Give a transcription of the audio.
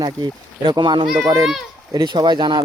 নাকি এরকম আনন্দ করেন, এটি সবাই জানাবেন।